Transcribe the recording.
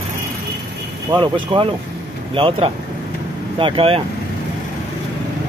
Cójalo, pues cójalo. La otra. Está acá, vean.